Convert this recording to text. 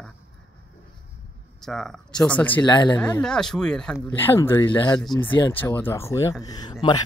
تا وصلتي للعالمية. لا شوية، الحمد لله. الحمد لله، هذا مزيان التواضع خويا. مرحبا.